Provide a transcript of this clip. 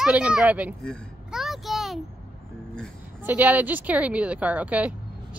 Spitting and driving. Yeah. Not again. Say, Dada, just carry me to the car, okay?